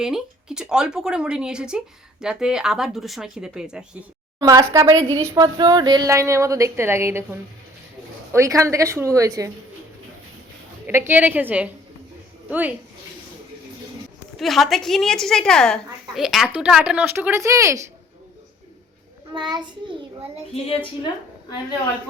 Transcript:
নি, কিছু অল্প করে মুড়ি নিয়ে এসেছি যাতে আবার দুটোর সময় খিদে পেয়ে যায়। মাসকাবারের জিনিসপত্র রেল লাইনের মতো দেখতে লাগে, এই দেখুন ওইখান থেকে শুরু হয়েছে। এটা কে রেখেছে? তুই তুই হাতে কি নিয়েছিস এটা? এই এতটা আটা নষ্ট করেছিস? মাসি বলে ফ্রিজে ছিল, আমি বলি অল্প।